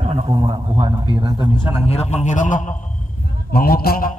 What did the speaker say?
Ano ko makakuha ng pera nito? Minsan, ang hirap manghiram, no? Mangutang.